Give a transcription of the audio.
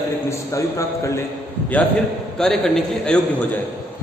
फिर एक निश्चित आयु प्राप्त कर ले, या फिर कार्य करने के लिए अयोग्य हो जाए।